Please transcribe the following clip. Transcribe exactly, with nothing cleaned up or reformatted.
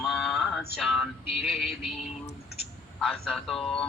మా శాంతిరేధి. అసతో.